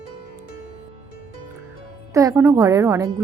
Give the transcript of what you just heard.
তো এখনও ঘরের অনেকগুলো।